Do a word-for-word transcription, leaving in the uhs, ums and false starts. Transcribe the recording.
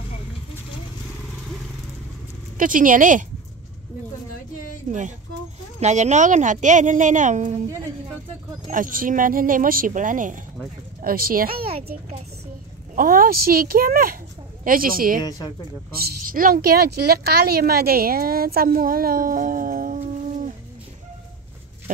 Cái gì nhỉ đi? Nè. Nào cho nó cái nào tiếc lên lên nào. Ở chi mà thế này mới xì bữa nè. Ở xì. Ồ, xì kia mà. Ở chị xì. Lòng kia chỉ lấy cá liền mà để ra mua lo.